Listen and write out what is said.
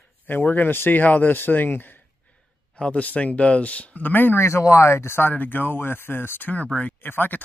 And we're going to see how this thing does. The main reason why I decided to go with this Tunerbrake, if I could